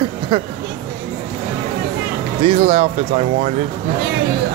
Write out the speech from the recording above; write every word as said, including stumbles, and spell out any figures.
These are the outfits I wanted.